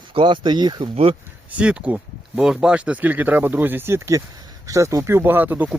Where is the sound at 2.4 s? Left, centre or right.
Centre; by 5.1 s right.